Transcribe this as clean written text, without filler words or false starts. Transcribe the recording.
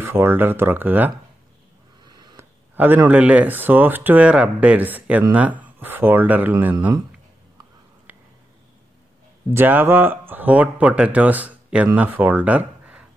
Folder തുറക്കുക. അതിനുള്ളിലെ software updates എന്ന ഫോൾഡറിൽ നിന്നും Java hot potatoes എന്ന ഫോൾഡർ.